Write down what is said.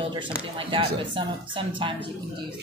Or something like that. But sometimes you can do.